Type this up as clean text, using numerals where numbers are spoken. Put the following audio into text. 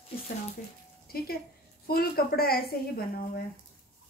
इस तरह पे, ठीक है। फुल कपड़ा ऐसे ही बना हुआ है।